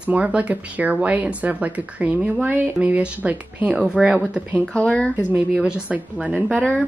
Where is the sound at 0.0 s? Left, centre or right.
Centre.